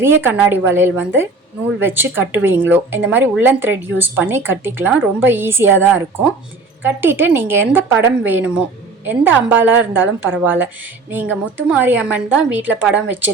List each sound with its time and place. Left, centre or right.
0.0 s a woman's voice: centre